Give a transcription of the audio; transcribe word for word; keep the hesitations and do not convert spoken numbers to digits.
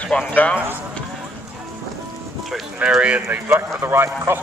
One down. Jason Mary in the black with the right cross.